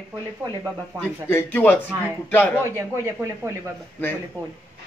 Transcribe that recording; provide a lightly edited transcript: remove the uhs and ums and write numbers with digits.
Pole pole baba kwanza. Ikiwa sijui kutara. Ngoja ngoja, pole pole baba. Pole pole.